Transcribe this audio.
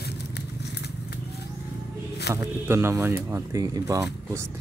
At ito naman yung ating ibang poste.